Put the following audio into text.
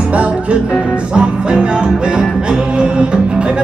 About getting something up with me.